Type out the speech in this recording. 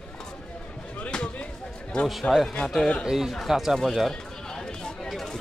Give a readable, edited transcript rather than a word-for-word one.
গোসাইরহাটের এই কাঁচা বাজার।